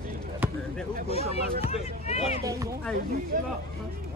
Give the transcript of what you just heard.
Hey, you.